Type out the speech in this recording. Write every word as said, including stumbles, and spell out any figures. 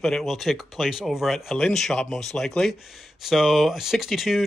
But it will take place over at Alin's shop most likely. So sixty-two.